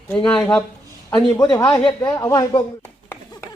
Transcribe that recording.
ง่ายๆครับ อันนี้บ่ได้พาเฮ็ดเด้เอามาให้เบิ่ง